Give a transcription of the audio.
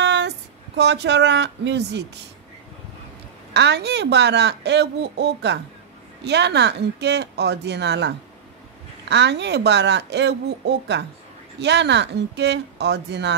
Danced cultural music. Anyị gbara egwu ụka ya na nke ọdịnala. Anyị gbara egwu ụka ya na nke ọdịnala.